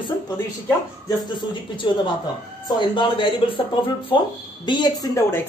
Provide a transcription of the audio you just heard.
പ്രതീക്ഷിക്കാം, ജസ്റ്റ് സൂചിപ്പിച്ചു എന്ന് മാത്രം. സോ എന്താണ് variable separable form? D എക്സിന്റെ കൂടെ.